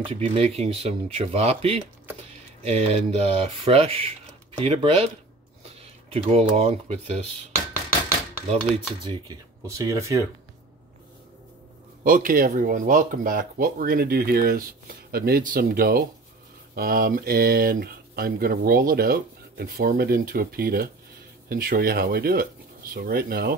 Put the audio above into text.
To be making some cevapi and fresh pita bread to go along with this lovely tzatziki. We'll see you in a few. Okay, everyone, welcome back. What we're going to do here is I've made some dough and I'm going to roll it out and form it into a pita and show you how I do it. So right now